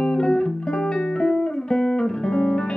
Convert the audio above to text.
(no speech)